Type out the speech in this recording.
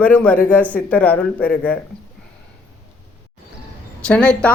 அனைவரும் வருக, சித்தர் அருள் பெறுக. சென்னை.